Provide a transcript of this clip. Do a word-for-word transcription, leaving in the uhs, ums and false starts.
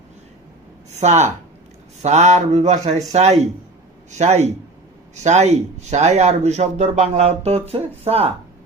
সা, সা আরবি ভাষায় সাই, সাই, সাই, সাই আরবি শব্দের বাংলা অর্থ হচ্ছে চা।